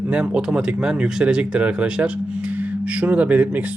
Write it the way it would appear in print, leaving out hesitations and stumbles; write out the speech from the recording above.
Nem otomatikmen yükselecektir arkadaşlar. Şunu da belirtmek istiyorum.